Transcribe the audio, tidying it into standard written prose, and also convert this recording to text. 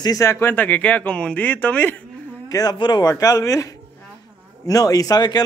Sí se da cuenta que queda como hundidito, mire. Queda puro guacal, mire. No, y ¿sabe qué?